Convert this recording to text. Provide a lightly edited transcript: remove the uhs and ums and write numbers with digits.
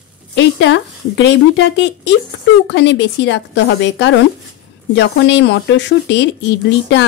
এইটা গ্রেভিটাকে একটু ওখানে বেশি রাখতে হবে, কারণ যখন এই মটরশুঁটির ইডলিটা